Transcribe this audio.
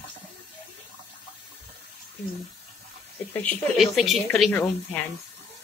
It's like she's cutting her own hands.